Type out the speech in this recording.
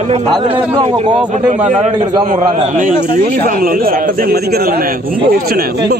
அதுல இருந்து அவங்க கோவப்பட்டு நடவடிக்கை எடுக்காம விடுறாங்க. இவர் யூனிஃபார்ம்ல வந்து சட்டத்தையும் மதிக்கிறது இல்லைண்ணே, ரொம்ப ஒஸ்ட்டுண்ணே, ரொம்ப.